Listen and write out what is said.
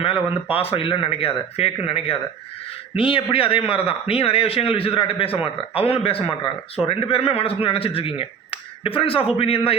மேலே வந்து பாசம் இல்லைன்னு நினைக்காத, ஃபேக்குன்னு நினைக்காத. நீ எப்படி அதே மாதிரி தான். நீ நிறைய விஷயங்கள் விசித்ராட்ட பேச மாட்ற, அவங்களும் பேச மாட்றாங்க. ஸோ ரெண்டு பேருமே மனசுக்குள்ள நினச்சிட்டு இருக்கீங்க. Difference of opinion தான்.